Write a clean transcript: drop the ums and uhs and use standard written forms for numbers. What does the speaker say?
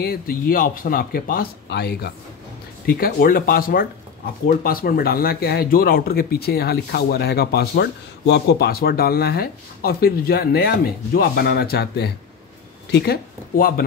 तो ये ऑप्शन आपके पास आएगा, ठीक है। ओल्ड पासवर्ड, आपको ओल्ड पासवर्ड में डालना क्या है, जो राउटर के पीछे यहाँ लिखा हुआ रहेगा पासवर्ड, वो आपको पासवर्ड डालना है। और फिर जो नया में जो आप बनाना चाहते हैं, ठीक है, वो आप बना।